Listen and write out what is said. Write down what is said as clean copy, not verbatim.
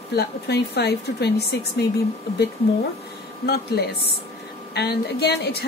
25 to 26, maybe a bit more, not less. And again, it